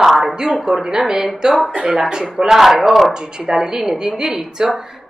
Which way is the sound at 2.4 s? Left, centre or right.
Centre.